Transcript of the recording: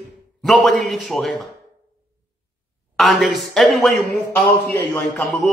Nobody lives forever. And there is, even when you move out here, you are in Cameroon.